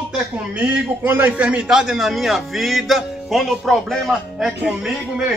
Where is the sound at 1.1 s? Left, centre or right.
Right.